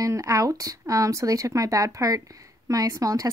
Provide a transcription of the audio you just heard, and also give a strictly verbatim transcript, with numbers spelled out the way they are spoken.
Out. Um, so they took my bad part, my small intestine.